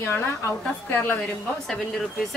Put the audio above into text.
ആണ്. Out of Kerala വരുമ്പോൾ 70 rupees.